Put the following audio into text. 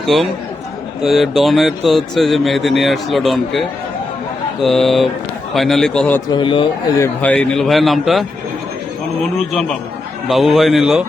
কম তো এই ডনের তো হচ্ছে যে মেহেদি নিয়ে আসছিল ডনকে, তো ফাইনালি কথাবার্তা হলো। এই যে ভাই নিল, ভাইয়ের নামটা? মনিরুজ্জামান বাবু। বাবু ভাই নিল।